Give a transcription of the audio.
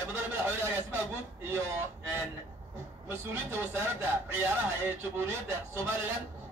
Mudane madaxweyne, agaasimaha guud iyo mas-uuliyiinta wasaaradda ciyaaraha ee Jamhuuriyadda Somaliland.